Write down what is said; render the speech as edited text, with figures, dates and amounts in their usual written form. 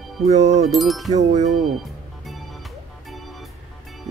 뭐야, 너무 귀여워요.